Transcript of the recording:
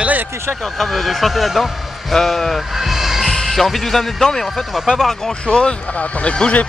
Là, il y a Kesha qui est en train de chanter là-dedans. J'ai envie de vous amener dedans, mais en fait, on va pas voir grand chose. Alors, attendez, bougez.